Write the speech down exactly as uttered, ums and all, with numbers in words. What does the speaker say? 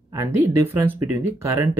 and the difference between the current.